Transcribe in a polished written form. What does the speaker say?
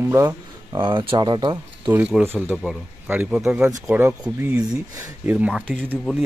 তোমরা চারাটা তৈরি করে ফেলতে পারো। কারি পাতা গাছ করা খুবই ইজি। এর মাটি যদি বলি,